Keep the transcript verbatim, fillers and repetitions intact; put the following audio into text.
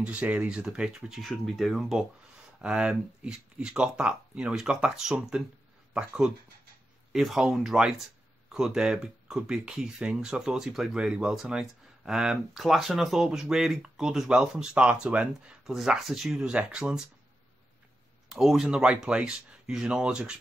Dangerous areas of the pitch, which he shouldn't be doing. But um, he's he's got that, you know, he's got that something that could, if honed right, could uh, be, could be a key thing. So I thought he played really well tonight. Um, Klaassen, I thought, was really good as well from start to end. I thought his attitude was excellent. Always in the right place, using all his